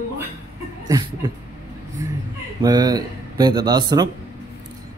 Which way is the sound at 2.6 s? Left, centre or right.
Centre.